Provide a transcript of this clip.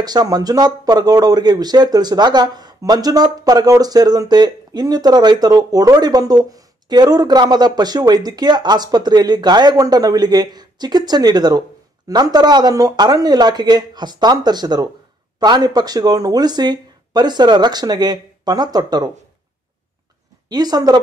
ಅಧ್ಯಕ್ಷ ಮಂಜುನಾಥ್ ಪರಗೌಡ ಅವರಿಗೆ ವಿಷಯ ತಿಳಿಸಿದಾಗ ಮಂಜುನಾಥ್ ಪರಗೌಡ ಸೇರಿದಂತೆ ಇನ್ನಿತರ ರೈತರು ಓಡೋಡಿ ಬಂದು ಕೇರೂರು ಗ್ರಾಮದ ಪಶು ವೈದ್ಯಕೀಯ ಆಸ್ಪತ್ರೆಯಲ್ಲಿ ಗಾಯಗೊಂಡ ನವಿಲಿಗೆ ಚಿಕಿತ್ಸೆ ನೀಡಿದರು. ನಂತರ ಅದನ್ನು ಅರಣ್ಯ ಇಲಾಖೆಗೆ ಹಸ್ತಾಂತರಿಸಿದರು. ಪ್ರಾಣಿ ಪಕ್ಷಿಗಳನ್ನು ಉಳಿಸಿ ಪರಿಸರ ರಕ್ಷಣೆಗೆ ಪಣ ತೊಟ್ಟರು. ಈ ಸಂದರ್ಭ.